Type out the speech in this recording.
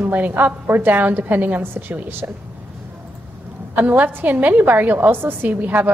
Lighting up or down depending on the situation. On the left-hand menu bar, you'll also see we have